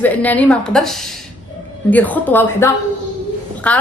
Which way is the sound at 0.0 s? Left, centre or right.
Centre.